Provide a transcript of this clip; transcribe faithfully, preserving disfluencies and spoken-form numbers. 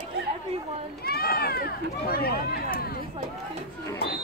Everyone, they keep on adding up. There's like fifteen.